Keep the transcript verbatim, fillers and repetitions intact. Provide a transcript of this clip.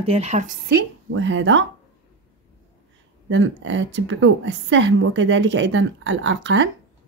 ديال حرف C وهذا. إذا تبعوا السهم وكذلك أيضا الأرقام.